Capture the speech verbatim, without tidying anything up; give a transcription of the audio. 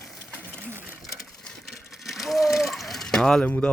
Ale mu dał.